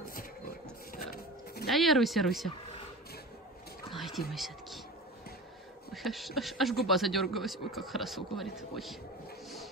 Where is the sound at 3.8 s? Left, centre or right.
Centre.